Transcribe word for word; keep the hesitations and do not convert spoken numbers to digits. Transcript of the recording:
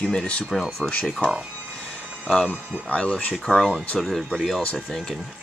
You made a Supernote for Chez Carl. Um, I love Chez Carl, and so does everybody else, I think. And